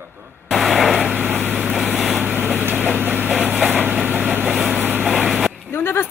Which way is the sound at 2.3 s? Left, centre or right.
Right.